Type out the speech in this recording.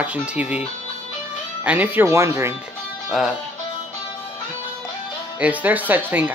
Watching TV. And if you're wondering, is there such thing